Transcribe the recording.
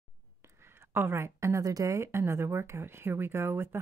All right, another day, another workout. Here we go with the